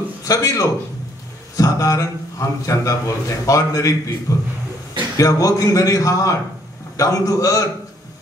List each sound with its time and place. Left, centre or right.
0.2 s a man's voice: left